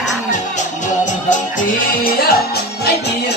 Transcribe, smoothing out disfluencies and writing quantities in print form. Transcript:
Berhenti.